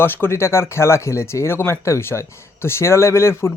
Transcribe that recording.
10 কোটি টাকার খেলা খেলেছে, এরকম একটা বিষয়। তো সেরা লেভেলের ফুটবল।